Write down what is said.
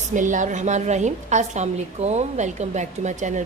बिस्मिल्लाहिर्रहमानिर्रहीम। अस्सलाम वालेकुम, welcome back to my channel।